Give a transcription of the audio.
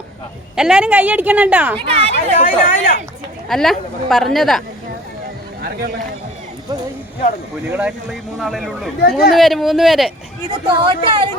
എല്ലാരും കൈയടിക്കണം കേട്ടോ. അല്ല, പറഞ്ഞതാ. പുലികളായിട്ടുള്ള ഈ മൂന്നാളല്ലേ ഉള്ളൂ. മൂന്ന് പേര്, മൂന്ന് പേര്. ഇത് തോറ്റാലും.